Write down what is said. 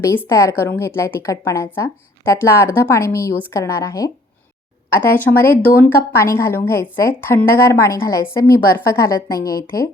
Base तयार करून घेतला आहे तिखटपणाचा, त्यातला अर्ध पाणी मी यूज करणार आहे. आता याच्यामध्ये 2 कप पाणी घालून घ्यायचं आहे, थंडगार पाणी घालायचं आहे, मी बर्फ घालत नाही आहे इथे.